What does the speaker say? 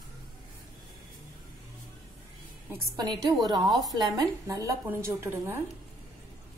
Mix பண்ணிட்டு ஒரு of lemon நல்லா புழிஞ்சு விட்டுடுங்க.